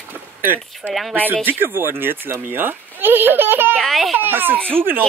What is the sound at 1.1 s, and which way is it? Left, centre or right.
Speech, right.